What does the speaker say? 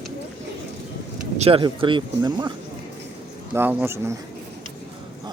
Черги в Криївку нема. Давно вже нема.